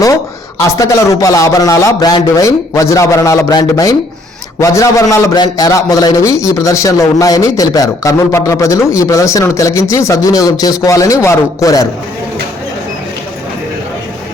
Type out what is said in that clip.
హస్తకళ రూపాల ఆభరణాల brand divine, వజ్రాభరణాల brand divine, వజ్రాభరణాల brand ఎరా మొదలైనవి ఈ ప్రదర్శనలో ఉన్నాయని తెలిపారు. కర్నూలు పట్టణ ప్రజలు ఈ ప్రదర్శనను తిలకించి సద్వినియోగం చేసుకోవాలని వారు కోరారు.